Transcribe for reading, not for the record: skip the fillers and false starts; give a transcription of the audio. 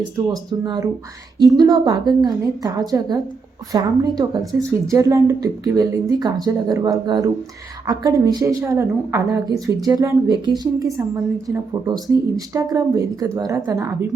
చేస్తూ వస్తున్నారు. ఇందులో భాగంగానే తాజాగా ఫ్యామిలీతో కలిసి స్విట్జర్లాండ్ ట్రిప్కి వెళ్ళింది కాజల్ అగర్వాల్ గారు. అక్కడి విశేషాలను అలాగే స్విట్జర్లాండ్ వెకేషన్కి సంబంధించిన ఫొటోస్ని ఇన్స్టాగ్రామ్ వేదిక ద్వారా తన